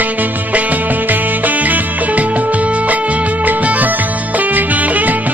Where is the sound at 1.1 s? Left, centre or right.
Right.